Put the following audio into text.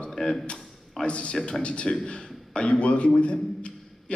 ICCF 22. Are you working with him?